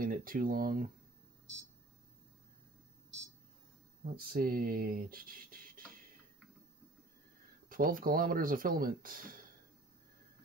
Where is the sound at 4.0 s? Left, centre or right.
Right.